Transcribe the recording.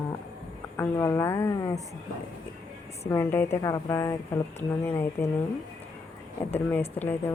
అందువల్ల సిమెంట్ అయితే కలుపుతున్నాను నేనైతేని. ఇద్దరు మేస్త్రీలు అయితే.